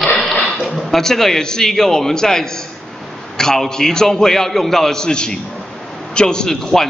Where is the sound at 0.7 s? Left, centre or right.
Centre.